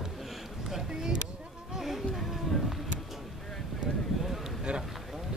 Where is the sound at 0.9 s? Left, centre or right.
Right.